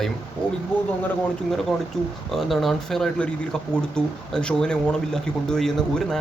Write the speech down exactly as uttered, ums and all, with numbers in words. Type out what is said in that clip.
ഓ, big boss അങ്ങനെ കാണിച്ചു, ഇങ്ങനെ കാണിച്ചു, എന്താണ് അൺഫെയർ ആയിട്ടുള്ള രീതിയിൽ കപ്പ് കൊടുത്തു, ഷോവിനെ ഓണമില്ലാക്കി കൊണ്ടുപോയി എന്ന് ഒരു.